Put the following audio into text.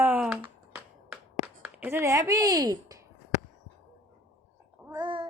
এটা র্যাবিট।